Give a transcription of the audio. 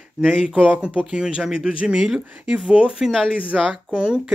né? E coloco um pouquinho de amido de milho e vou finalizar com o